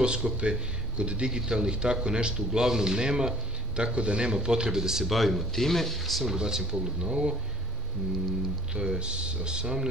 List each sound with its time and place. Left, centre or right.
0.0 s speech: centre
6.3 s speech: centre
8.7 s speech: centre